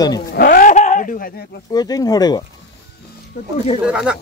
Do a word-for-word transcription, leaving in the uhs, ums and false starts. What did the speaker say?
उयो चाहिँ छोडेको।